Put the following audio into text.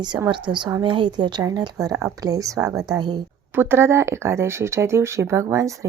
समर्थ स्वामी आहेत या चॅनलवर आपले स्वागत आहे. पुत्रदा एकादशीच्या दिवशी भगवान श्री.